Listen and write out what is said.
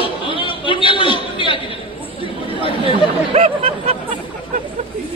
ಅವನನ್ನು ಬಂಡಿಯನ್ನು ಗುಂಡಿಗೆ ಹಾಕಿದೆ.